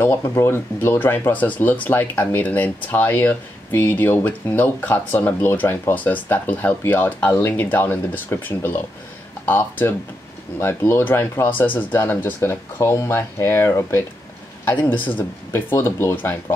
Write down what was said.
Know what my blow drying process looks like. I made an entire video with no cuts on my blow drying process that will help you out. I'll link it down in the description below. After my blow drying process is done, I'm just gonna comb my hair a bit. I think this is the before the blow drying process.